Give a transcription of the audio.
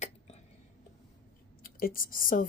It's so